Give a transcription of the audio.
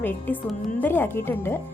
വെട്ടി സുന്ദരിയാക്കിയിട്ടുണ്ട്.